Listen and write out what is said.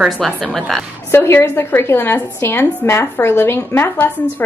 First lesson with us. So here's the curriculum as it stands. Math for a Living, math lessons for